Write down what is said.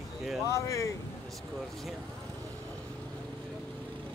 כן. Score niya.